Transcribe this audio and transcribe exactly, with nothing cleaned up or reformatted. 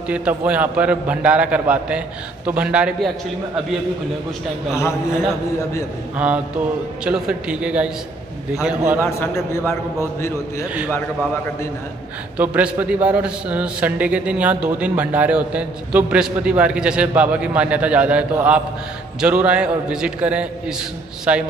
होती है तब वो यहाँ पर भंडारा करवाते हैं। तो भंडारे भी एक्चुअली में अभी अभी खुले हैं कुछ टाइम पहले, हाँ, है ना? अभी अभी अभी। हाँ, तो चलो फिर ठीक है गाइस, देखिए। और संडे वीरवार को बहुत भीड़ होती है, वीरवार का बाबा का दिन है। तो बृहस्पतिवार और संडे के दिन यहाँ दो दिन भंडारे होते हैं। तो बृहस्पतिवार की जैसे बाबा की मान्यता ज़्यादा है, तो आप ज़रूर आएँ और विज़िट करें इस साई।